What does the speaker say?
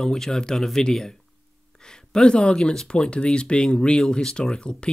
On which I've done a video. Both arguments point to these being real historical people.